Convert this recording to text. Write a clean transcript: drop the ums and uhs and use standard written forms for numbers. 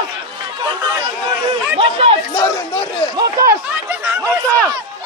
Nare, nare. Mokers! Mokers!